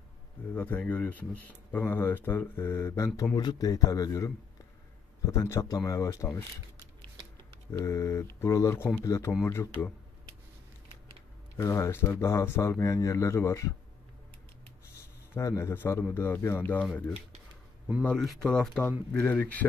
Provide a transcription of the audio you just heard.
Zaten görüyorsunuz. Bakın arkadaşlar, ben tomurcuk diye hitap ediyorum. Zaten çatlamaya başlamış. Buralar komple tomurcuktu. Evet arkadaşlar, daha sarmayan yerleri var. Her neyse, sarımı da bir yandan devam ediyor. Bunlar üst taraftan birer ikişer.